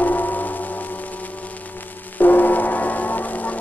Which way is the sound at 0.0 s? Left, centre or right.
Left.